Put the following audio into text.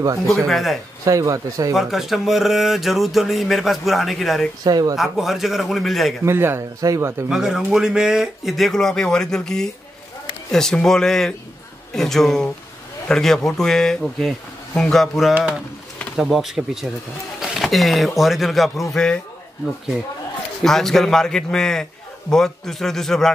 उनको भी फायदा है। सही बात है, सही और कस्टमर जरूरत तो नहीं मेरे पास पूरा आने की डायरेक्ट। सही बात है। आपको हर जगह रंगोली मिल जाएगा, मिल जाएगा, सही बात है। मगर रंगोली में ये देख लो आप, ये ओरिजिनल की ये सिंबल है, ये जो लड़की का फोटो है, ओके, उनका पूरा अच्छा बॉक्स के पीछे रहता है, ये ओरिजिनल का प्रूफ है। ओके। आजकल मार्केट में बहुत दूसरे दूसरे ब्रांड।